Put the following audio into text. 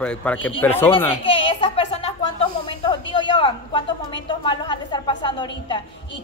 Para que personas... Que esas personas, cuántos momentos, digo yo, cuántos momentos malos han de estar pasando ahorita. Y